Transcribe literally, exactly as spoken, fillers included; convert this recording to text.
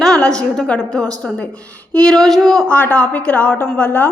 అలా జీవితం గడుపుతూ వస్తుంది. ఈరోజు ఆ టాపిక్ రావటం వల్ల.